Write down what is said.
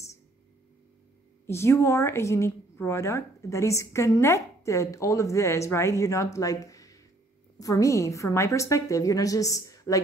You are a unique product that is connected, all of this, right? You're not like, for me, from my perspective, you're not just like